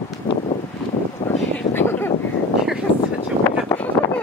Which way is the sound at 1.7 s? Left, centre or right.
Left.